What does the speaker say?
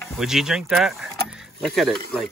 Would you drink that? Look at it, like.